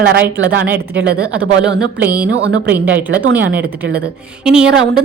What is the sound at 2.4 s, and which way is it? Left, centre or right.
Speech, right.